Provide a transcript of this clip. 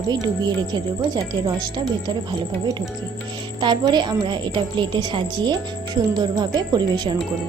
ডুবিয়ে রেখে দেবো যাতে রসটা ভেতরে ভালোভাবে ঢোকে। তারপরে আমরা এটা প্লেটে সাজিয়ে সুন্দরভাবে পরিবেশন করব।